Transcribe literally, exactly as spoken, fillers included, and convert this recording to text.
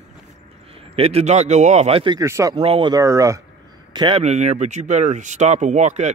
It did not go off. I think there's something wrong with our uh, cabinet in there, but you better stop and walk that.